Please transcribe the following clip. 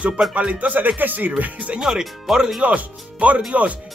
Super Parlay. Entonces, ¿de qué sirve? Señores, por Dios, por Dios.